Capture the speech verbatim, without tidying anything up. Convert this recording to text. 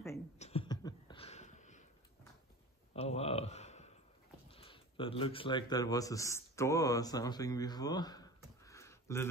Oh wow. That looks like that was a store or something before. Little.